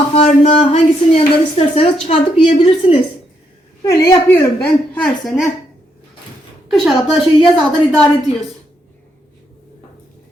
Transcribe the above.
Makarna, hangisinin yanından isterseniz çıkartıp yiyebilirsiniz. Böyle yapıyorum ben her sene. Kışa kadar, yaza kadar idare ediyoruz.